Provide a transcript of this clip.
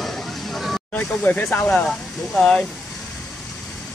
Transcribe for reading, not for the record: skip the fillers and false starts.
Hơi công về phía sau nào. Đúng rồi.